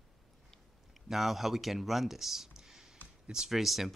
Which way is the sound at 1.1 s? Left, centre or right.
Centre.